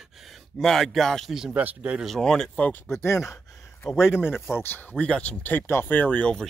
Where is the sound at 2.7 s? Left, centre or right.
Left.